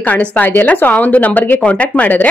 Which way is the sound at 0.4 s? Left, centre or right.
Left.